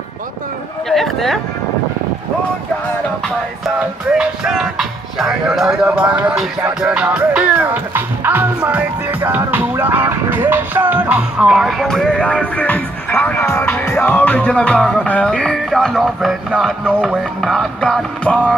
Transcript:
Ja, echt hè? Oh God of my salvation, shine your light upon this generation. Almighty God, ruler of creation, wipe away our sins and all the original Gargamel. He that loveth not, knoweth not God.